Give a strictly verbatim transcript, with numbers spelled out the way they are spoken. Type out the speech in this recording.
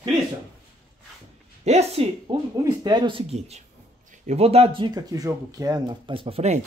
Christian, esse, o, o mistério é o seguinte. Eu vou dar a dica que o jogo quer na, mais pra frente.